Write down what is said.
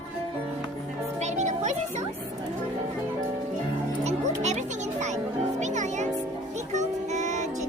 Spread with the hoisin sauce and put everything inside. Spring onions, pickled.